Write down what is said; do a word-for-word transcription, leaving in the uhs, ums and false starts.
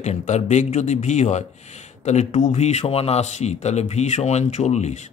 তার বেগ যদি ভি হয়, তাহলে টু ভি সমান আশি, তাহলে ভি সমান চল্লিশ।